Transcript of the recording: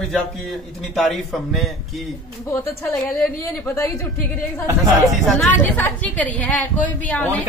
जी, आपकी इतनी तारीफ हमने की। बहुत अच्छा लगा, लेकिन ये नहीं पता कि झूठी करी है कि सच्ची। सच्ची, सच्ची। ना जी, सच्ची करी है, कोई भी आने।